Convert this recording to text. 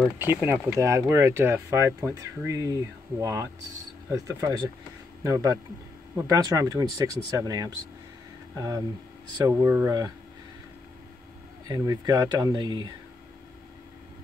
We're keeping up with that. We're at 5.3 watts. No, about, we're bouncing around between 6 and 7 amps. So we're, and we've got on the